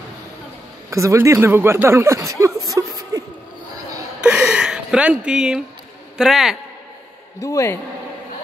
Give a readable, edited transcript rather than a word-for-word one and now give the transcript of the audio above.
Cosa vuol dire? Devo guardare un attimo Sofia. Pronti? 3, 2.